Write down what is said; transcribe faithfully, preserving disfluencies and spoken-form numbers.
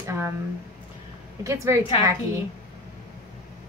Um, it gets very tacky. Tacky.